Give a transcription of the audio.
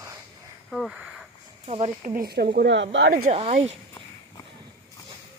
আবার একটু বিশ্রাম করে আবার যাই।